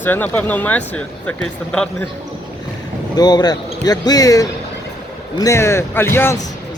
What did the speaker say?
Це, напевно, Месі, такий стандартний. Добре. Якби не Альянс.